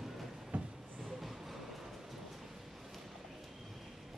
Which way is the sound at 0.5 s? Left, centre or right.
Right.